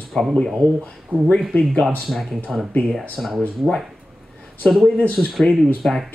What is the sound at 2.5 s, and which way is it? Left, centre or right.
Speech, centre.